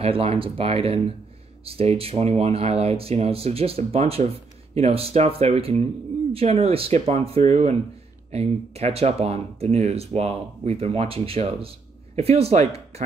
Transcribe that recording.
Headlines of Biden, Stage 21 highlights, you know, so just a bunch of, you know, stuff that we can generally skip on through and catch up on the news while we've been watching shows. It feels like